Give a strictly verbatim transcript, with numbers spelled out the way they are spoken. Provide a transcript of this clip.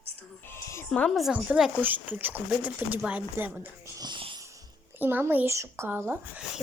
Мама загубила якусь штучку, ми не розуміємо, де вона. І мама її шукала.